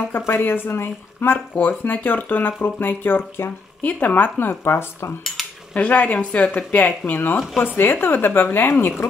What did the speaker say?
Мелко порезанный, морковь, натертую на крупной терке, и томатную пасту. Жарим все это 5 минут. После этого добавляем некрупно